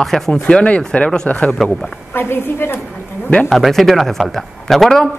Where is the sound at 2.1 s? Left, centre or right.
Left.